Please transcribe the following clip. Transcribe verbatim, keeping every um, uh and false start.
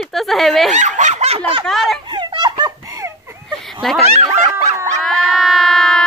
Chistosa se ve. La cara. La cara está acá.